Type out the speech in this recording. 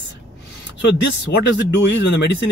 So this, what does it do is, when the medicine